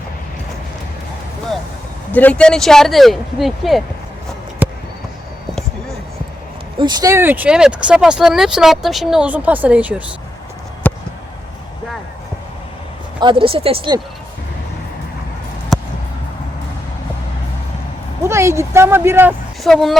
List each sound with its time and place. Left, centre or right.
2.1 s speech: centre
4.6 s basketball bounce: centre
6.7 s speech: centre
10.8 s a sound: centre
13.1 s speech: right
18.2 s speech: centre
19.6 s speech: centre